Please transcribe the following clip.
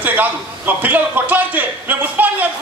కాదు, మా పిల్లలు కొట్లాడితే మేము ఉస్మానియా.